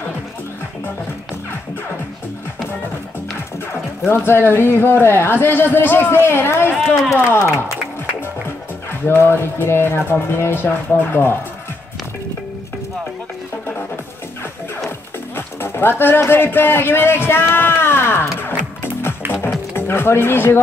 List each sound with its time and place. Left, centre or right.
3.7 s speech: left
9.0 s speech: left
15.3 s music: left
16.2 s speech: left
18.4 s music: left
19.7 s speech: left